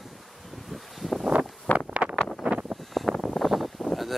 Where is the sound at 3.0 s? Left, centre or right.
Centre.